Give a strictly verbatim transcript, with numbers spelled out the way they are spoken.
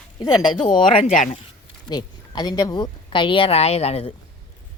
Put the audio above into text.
ഇത് കണ്ടോ, ഇത് ഓറഞ്ചാണ്. ദേ അതിന്റെ പൂ കഴിയാറായതാണിത്.